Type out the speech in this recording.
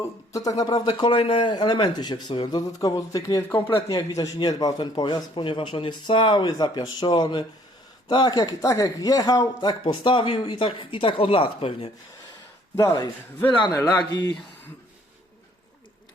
To tak naprawdę kolejne elementy się psują. Dodatkowo tutaj klient kompletnie, jak widać, nie dba o ten pojazd, ponieważ on jest cały zapiaszczony. Tak jak jechał, tak postawił i tak od lat pewnie. Dalej, wylane lagi.